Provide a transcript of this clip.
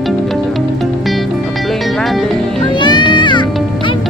There's a plane landing. Oh, yeah.